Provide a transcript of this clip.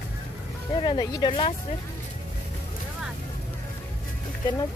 Thế rồi là $1 xứ. Cái nó.